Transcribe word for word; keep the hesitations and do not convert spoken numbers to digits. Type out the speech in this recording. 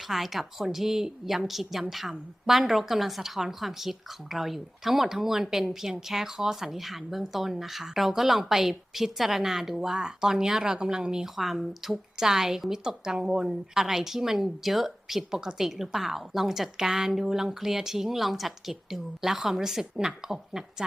ล้ายกับคนที่ย้ำคิดย้ำทำบ้านรกกำลังสะท้อนความคิดของเราอยู่ ทั้งหมดทั้งมวลเป็นเพียงแค่ข้อสันนิษฐานเบื้องต้นนะคะ เราก็ลองไปพิจารณาดูว่า ตอนนี้เรากำลังมีความทุกข์ใจวิตกกังวลอะไรที่มันเยอะผิดปกติหรือเปล่า ลองจัดการดูลองเคลียร์ทิ้ง ลองจัดเก็บดู และความรู้สึกหนักอกหนักใจ